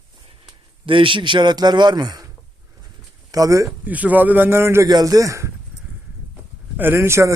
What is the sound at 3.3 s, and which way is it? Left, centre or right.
Speech, right.